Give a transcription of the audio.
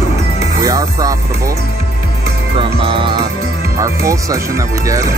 We are profitable from our full session that we did.